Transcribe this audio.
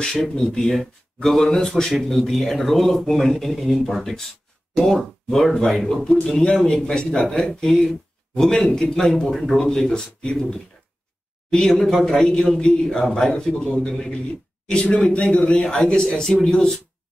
Shape मिलती है, governance को शेप मिलती है and role of women in Indian politics और वर्ल्ड वाइड, और पूरी दुनिया में एक मैसेज आता है कि वुमेन कितना important role play कर सकती है पूरी दुनिया में। तो ये हमने थोड़ा ट्राई किया उनकी बायोग्राफी को कवर करने के लिए। इस वीडियो में इतना ही कर रहे हैं। I guess ऐसी वीडियोस।